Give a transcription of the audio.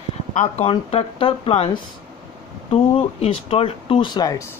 A contractor plans to install two slides.